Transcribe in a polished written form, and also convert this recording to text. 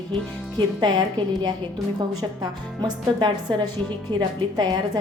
ही खीर तयार केलेली आहे. तुम्ही पाहू शकता, मस्त दाटसर अशी ही खीर आपली तयार झाली.